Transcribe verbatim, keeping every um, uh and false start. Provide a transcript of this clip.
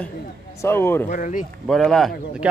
Só ouro. Bora ali. Bora lá. Daqui a